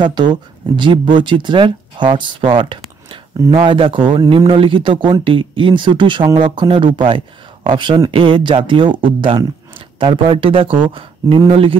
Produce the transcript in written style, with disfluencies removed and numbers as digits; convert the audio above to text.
জীববৈচিত্র্যের hotspot. 9 দেখো, নিম্নলিখিত কোনটি ইনসিটু সংরক্ষণের উপায়? অপশন এ জাতীয় উদ্যান। তারপরটি দেখো, নিম্নলিখিত।